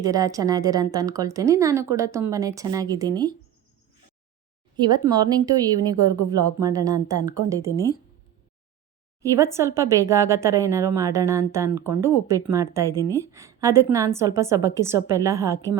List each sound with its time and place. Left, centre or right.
0.0 s a woman's voice: centre
4.8 s a woman's voice: centre
9.3 s a woman's voice: centre